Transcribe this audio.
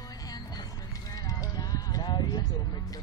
Era ahí eso, me.